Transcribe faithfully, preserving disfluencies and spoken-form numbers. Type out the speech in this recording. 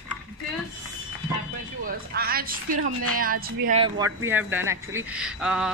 This happened to us. आज फिर हमने आज we have what we have done actually.